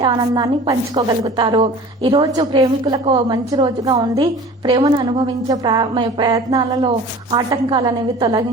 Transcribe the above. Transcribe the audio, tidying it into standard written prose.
ఆనందాన్ని పంచుకోగలుగుతారు. ఈరోజు ప్రేమికులకు మంచి రోజుగా ఉంది. ప్రేమను అనుభవించే ప్రయత్నాలలో ఆటంకాలు అనేవి.